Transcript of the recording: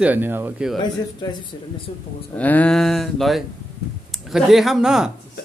हो नि, अब के गर्नु? बाइसेप्स ट्राइसेप्सहरू यसो फोकस। ए ल है, खै देखाऊँ न।